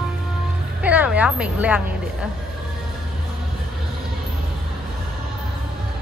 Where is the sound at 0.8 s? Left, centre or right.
Centre.